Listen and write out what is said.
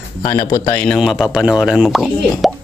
Hanap po tayo ng mapapanooran mo po.